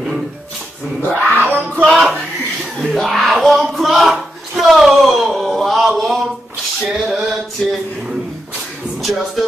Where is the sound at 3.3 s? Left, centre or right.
Centre.